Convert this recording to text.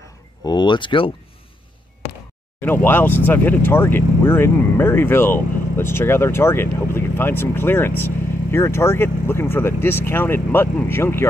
Let's go. Been a while since I've hit a Target. We're in Maryville. Let's check out their Target. Hopefully we can find some clearance. Here at Target, looking for the discounted mutton junkyard.